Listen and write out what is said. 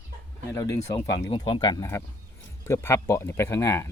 ให้เราดึงสองฝั่งนี้พร้อมๆกันนะครับ เพื่อพับเบาะนี่ไปข้างหน้า